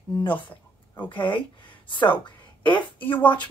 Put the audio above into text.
Nothing, okay? So if you watch